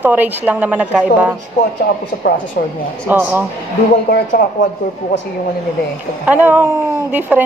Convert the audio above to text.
Storage lang naman nagkaiba. Storage po at saka po sa processor niya. Since dual core at saka quad core po kasi yung ano nila eh. Anong difference?